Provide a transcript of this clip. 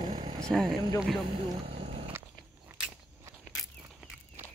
ใช่ ดมดมดมดู